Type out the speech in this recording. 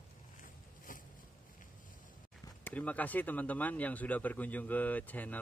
Terima kasih teman-teman yang sudah berkunjung ke channel.